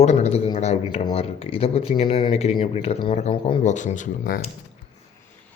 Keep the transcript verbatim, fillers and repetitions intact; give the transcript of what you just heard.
நடந்துக்குங்கடா அப்படின்ற மாதிரி இருக்குது. இதை பற்றி நீங்கள் என்ன நினைக்கிறீங்க அப்படின்றத மறக்காம கமெண்ட் பாக்ஸில் சொல்லுங்கள்.